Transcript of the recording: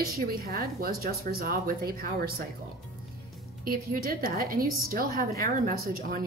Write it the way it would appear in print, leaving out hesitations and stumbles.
Issue we had was just resolved with a power cycle. If you did that and you still have an error message on